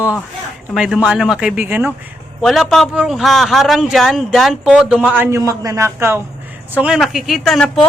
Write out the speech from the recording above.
May dumaan na mga kaibigan, no? Wala pa pong harang dyan. Dan po dumaan yung magnanakaw. So ngayon makikita na po.